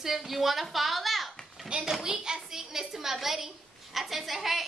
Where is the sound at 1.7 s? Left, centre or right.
Right.